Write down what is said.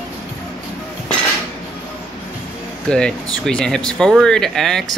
Good. Squeezing hips forward, exhale.